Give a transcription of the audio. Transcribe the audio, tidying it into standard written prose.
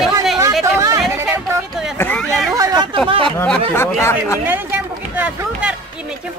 Le terminé de echar un poquito de azúcar. Le terminé de echar un poquito de azúcar y me eché un